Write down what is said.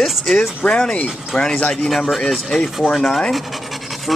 This is Brownie. Brownie's ID number is A49.